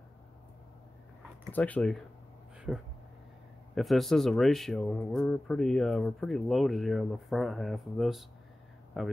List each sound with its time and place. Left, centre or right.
1.5 s speech: centre